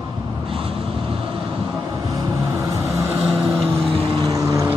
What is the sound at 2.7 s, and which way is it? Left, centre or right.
Vehicle, right.